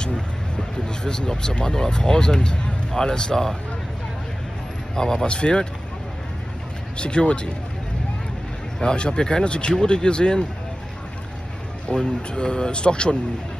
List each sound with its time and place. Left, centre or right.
0.8 s speech: left
2.5 s music: left
3.0 s speech: left
4.9 s speech: left
5.2 s speech: left
7.0 s speech: left
8.7 s speech: left
11.9 s speech: left